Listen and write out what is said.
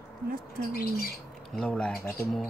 Luxury. Lola tại tôi mua.